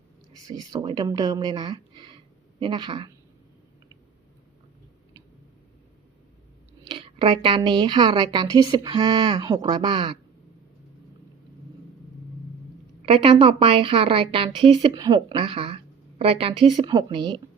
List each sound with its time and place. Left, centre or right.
0.4 s a woman's voice: centre
6.8 s a woman's voice: right
13.1 s a woman's voice: right